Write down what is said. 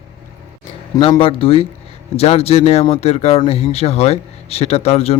Number 2, যার যে নেয়ামতের কারণে হিংসা হয় সেটা তার জন্য।